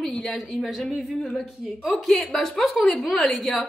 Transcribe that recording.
Il m'a jamais vu me maquiller. Ok, bah je pense qu'on est bon là les gars.